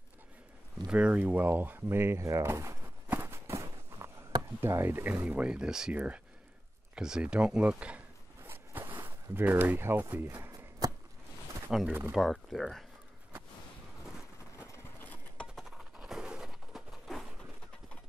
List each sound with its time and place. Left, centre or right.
0.8 s speech: centre; by 2.9 s right
3.1 s walk: right
4.6 s speech: right; by 8.0 s centre
8.5 s zipper: right
10.8 s a sound: right
11.7 s speech: centre
16.0 s bird: centre